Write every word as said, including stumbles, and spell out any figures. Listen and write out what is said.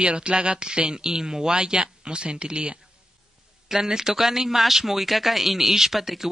Fiero tlakatl tlen inmouaya mosentilia. Tlaneltokani ma ax mouikakan iniixpa.